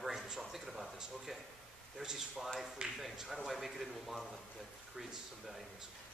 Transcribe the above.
Brain. So I'm thinking about this. Okay, there's these 5 free things. How do I make it into a model that creates some value?